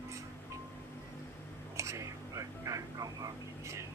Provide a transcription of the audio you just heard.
โอเค เปิดการกล่องความคิดเห็น